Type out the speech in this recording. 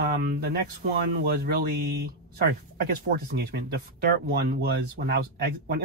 The next one was really, sorry, I guess fourth disengagement. The third one was when it